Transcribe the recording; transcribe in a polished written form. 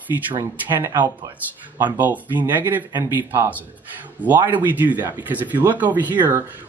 Featuring 10 outputs on both B negative and B positive. Why do we do that? Because if you look over here,